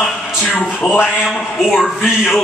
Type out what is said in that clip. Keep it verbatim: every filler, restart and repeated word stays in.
To lamb or veal.